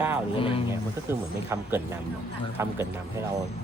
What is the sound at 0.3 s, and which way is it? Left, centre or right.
Speech, centre.